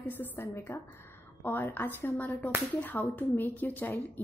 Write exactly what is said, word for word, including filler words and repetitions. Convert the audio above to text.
This is Tanvika और आज का हमारा टॉपिक है how to make your child.